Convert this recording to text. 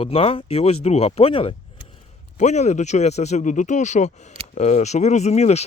Одна і ось друга. Поняли? Поняли, до чого я це все веду? До того, що ви розуміли, що.